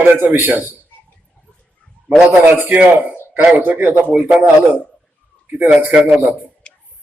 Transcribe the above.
पाण्याचा विषय असो, मला आता राजकीय काय होतं की आता बोलताना आलं की ते राजकारणावर जातं.